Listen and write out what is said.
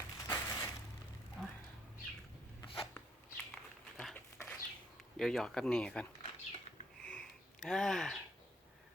เดี๋ยวหยอกกับเน่ก่อน